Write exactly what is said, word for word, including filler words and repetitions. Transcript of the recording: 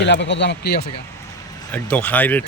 লাভ কত দাম কি আছে গা? একদম হাই রেট।